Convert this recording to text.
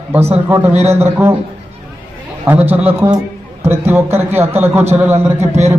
బసరకోట వీరేంద్రకు, అనుచరులకు, ప్రతి ఒక్కరికి, అక్కలకు, చెల్లెలందరికీ పేరు.